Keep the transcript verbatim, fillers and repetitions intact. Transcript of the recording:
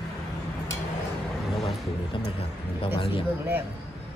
ผักหวานปลูกโดยธรรมชาติผักหวานเลี้ยง เบิ่งแรก